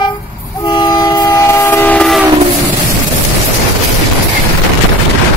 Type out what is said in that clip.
(no speech)